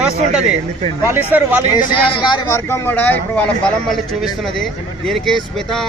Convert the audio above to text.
వ్యవస్థ ఉంటది, వాళ్ళు ఇస్తారు. వాళ్ళు కేసీఆర్ గారి వర్గం కూడా ఇప్పుడు వాళ్ళ బలం మళ్ళీ చూపిస్తున్నది. దీనికి స్మిత.